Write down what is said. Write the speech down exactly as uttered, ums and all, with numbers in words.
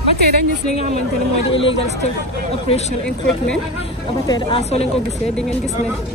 Ba tey dañ gis li nga xamante ne mooy di illegal state operation encroachment. Ba tey soo leen ko gisee, di ngeen gis ne.